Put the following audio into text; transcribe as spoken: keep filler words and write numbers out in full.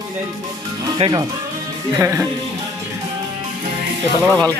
সেইখন এইফালৰ পৰা ভাল।